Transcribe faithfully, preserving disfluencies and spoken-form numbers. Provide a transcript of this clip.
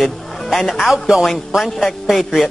And outgoing French expatriate.